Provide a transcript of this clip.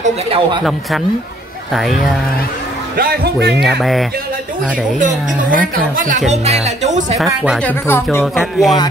Long Khánh tại huyện Nhà Bè để hát chương trình phát quà trung thu cho các em.